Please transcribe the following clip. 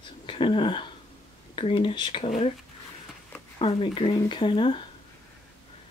Some kind of greenish color, army green kind of.